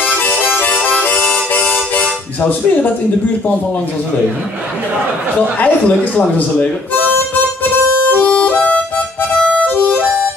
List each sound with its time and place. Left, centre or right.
0.0 s harmonica: left
1.7 s harmonica: left
5.6 s speech: left
8.1 s harmonica: left